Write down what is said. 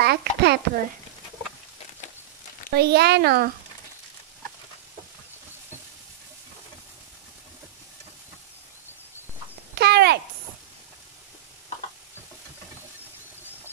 Black pepper, oregano, carrots.